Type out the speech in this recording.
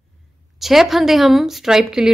6 फंदे हम स्ट्राइप के लिए।